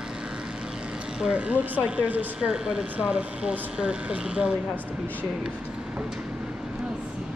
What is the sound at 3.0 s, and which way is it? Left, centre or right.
Speech, right.